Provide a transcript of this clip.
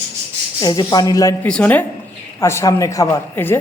এই যে পানির লাইন পিছনে আর সামনে খাবার। এই যে।